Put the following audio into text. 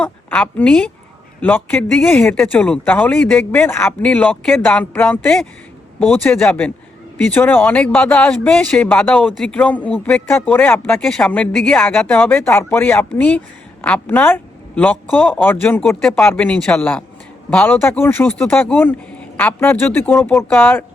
আপনি লক্ষ্যের দিকে হেঁটে চলুন, তাহলেই দেখবেন আপনি লক্ষ্যের ডান প্রান্তে পৌঁছে যাবেন। পিছনে অনেক বাধা আসবে, সেই বাধা অতিক্রম উপেক্ষা করে আপনাকে সামনের দিকে আগাতে হবে, তারপরেই আপনি আপনার লক্ষ্য অর্জন করতে পারবেন ইনশাল্লাহ। ভালো থাকুন, সুস্থ থাকুন। আপনার যদি কোনো প্রকার